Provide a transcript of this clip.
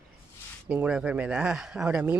Ninguna enfermedad ahora mismo.